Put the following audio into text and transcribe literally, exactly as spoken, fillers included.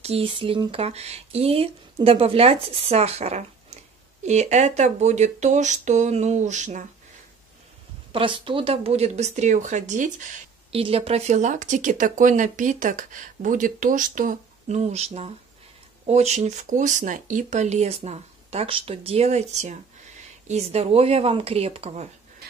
Кисленько и добавлять сахара. И это будет то, что нужно. Простуда будет быстрее уходить. И для профилактики такой напиток будет то, что нужно. Очень вкусно и полезно. Так что делайте. И здоровья вам крепкого.